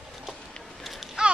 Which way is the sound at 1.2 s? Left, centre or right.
Right.